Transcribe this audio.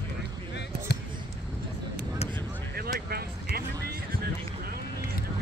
It like bounced into me and then around me.